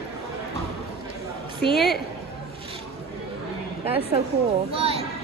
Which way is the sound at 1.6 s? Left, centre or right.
Centre.